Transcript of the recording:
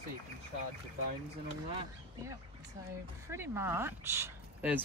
So you can charge your phones and all that. Yep, so pretty much. There's